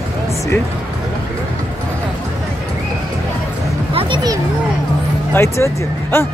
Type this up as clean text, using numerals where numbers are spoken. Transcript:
See? How can he move? I told you.